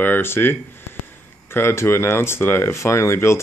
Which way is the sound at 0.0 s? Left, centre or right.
Left.